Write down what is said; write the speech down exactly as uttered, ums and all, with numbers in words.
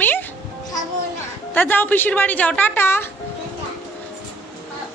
খাবো না। তা যাও পিসির বাড়ি যাও, টাটা।